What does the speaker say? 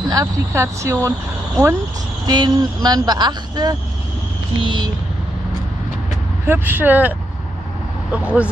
Applikation und den man beachte, die hübsche Rosette.